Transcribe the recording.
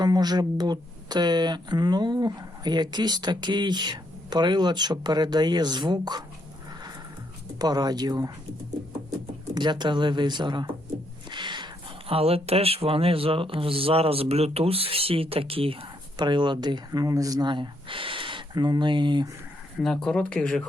Може бути, ну, якийсь такий прилад, що передає звук по радіо для телевізора. Але теж вони зараз Bluetooth всі такі прилади, ну не знаю. Ну не на коротких же.